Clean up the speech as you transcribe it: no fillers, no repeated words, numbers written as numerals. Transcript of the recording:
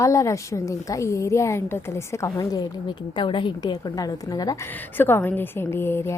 చాలా రష్ ఉంది. ఇంకా ఈ ఏరియా ఏంటో తెలిస్తే కామెంట్ చేయండి. మీకు ఇంత కూడా హింట్ ఇవ్వకుండా అడుగుతున్నా కదా, సో కామెంట్ చేసేయండి ఈ ఏరియా.